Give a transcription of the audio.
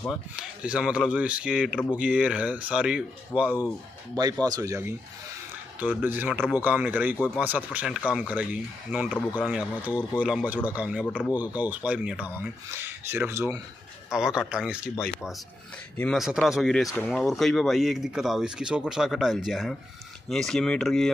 तो इसका मतलब जो इसकी टर्बो की एयर है सारी बाईपास हो जाएगी, तो जिसमें टर्बो काम नहीं करेगी, कोई 5-7% काम करेगी। नॉन टर्बो कराएंगे आप तो और कोई लंबा चौड़ा काम नहीं। अब टर्बो का होस पाइप नहीं हटावांगे, सिर्फ जो हवा काटांगे इसकी बाईपास। ये मैं 1700 की रेस करूँगा। और कई बार भाई एक दिक्कत आवे इसकी, सॉकेट साकेट आयल जा है, ये इसकी मीटर की।